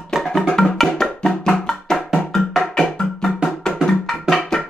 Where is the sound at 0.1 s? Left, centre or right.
Centre.